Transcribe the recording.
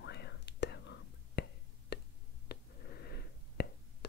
Devam et. Et.